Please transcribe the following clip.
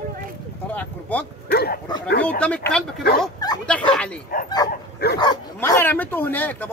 طرقع الكرباج وأروح راميه قدام الكلب كده اهو وداخل عليه. لما أنا رميته هناك، طب.